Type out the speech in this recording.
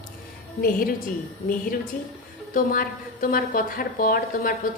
নেহেরুজি, নেহেরুজি, তোমার কথার পর তোমার।